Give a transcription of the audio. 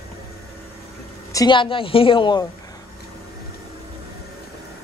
Xi nhan cho anh ấy không?